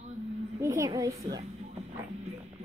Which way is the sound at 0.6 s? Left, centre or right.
Centre.